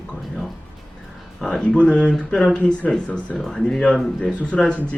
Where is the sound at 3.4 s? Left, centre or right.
Centre.